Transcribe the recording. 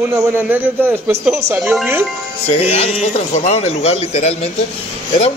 Una buena anécdota, después todo salió bien. Sí, después transformaron el lugar literalmente. Era un